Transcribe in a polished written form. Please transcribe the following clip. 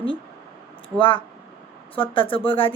वा, स्वतःचं बघ आधी.